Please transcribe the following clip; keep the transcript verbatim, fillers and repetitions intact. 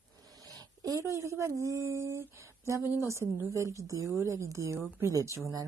Hello everybody! Bienvenue dans cette nouvelle vidéo, la vidéo Bullet Journal.